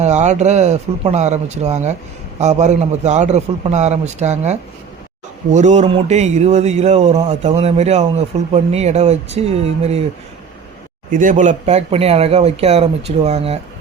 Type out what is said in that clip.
ஆர்டரை ஃபுல் பண்ண ஆரம்பிச்சிடுவாங்க. பாருங்க, நம்ம ஆர்டரை ஃபுல் பண்ண ஆரம்பிச்சிட்டாங்க. ஒரு ஒரு மூட்டையும் 20 கிலோ வரும். அது தகுந்த மாரி அவங்க ஃபுல் பண்ணி எடை வச்சு இதுமாரி இதே போல் பேக் பண்ணி அழகாக வைக்க ஆரம்பிச்சிடுவாங்க.